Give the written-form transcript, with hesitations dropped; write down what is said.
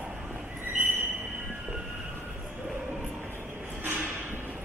(no speech)